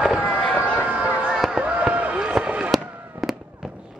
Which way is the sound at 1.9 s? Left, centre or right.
Right.